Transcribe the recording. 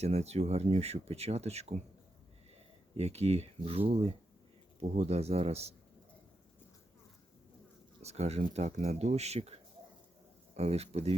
На цю гарнющу печаточку, які бджоли. Погода зараз, скажімо так, на дощик. Але ж подивіться.